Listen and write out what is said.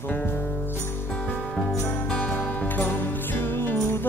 Come through.